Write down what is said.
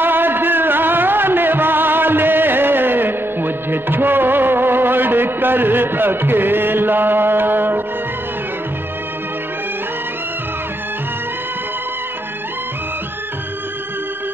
आने वाले, मुझे छोड़ कर अकेला।